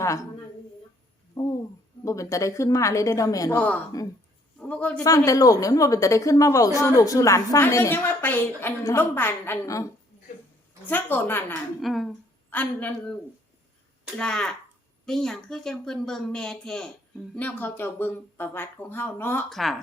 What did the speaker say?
ค่ะ โอ้บ่เป็นตาได้ขึ้นมาเลยเด้อเนาะแม่เนาะ บ่ อืม บ่ก็สิ ฟังแต่โลกเนี่ยมันบ่เป็นตาได้ขึ้นมาเว้าสู่ลูกสู่หลานฟังได้เนี่ย อันก็ยังว่าไปอันโรงพยาบาลอัน อ๋อ สกลนั่นน่ะ อืม อันนั้นล่ะเป็นหยังคือจังเพิ่นเบิ่งแม่แท้ อืม แนวเขาเจ้าเบิ่งประวัติของเฮาเนาะ ค่ะ